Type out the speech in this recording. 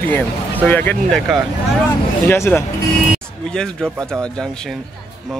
p.m. So we are getting the car. We just dropped at our junction.